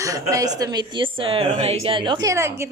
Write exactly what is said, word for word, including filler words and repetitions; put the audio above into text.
Nice to meet you, sir. Oh my God. Nice to meet you, Okay ra. ma'am.